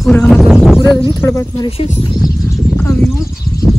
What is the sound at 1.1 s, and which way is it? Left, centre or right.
Speech, centre.